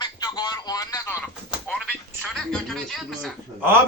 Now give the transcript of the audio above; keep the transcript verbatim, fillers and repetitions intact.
Oyun ne doğru? Onu bir söyle, götürecek misin? Abi.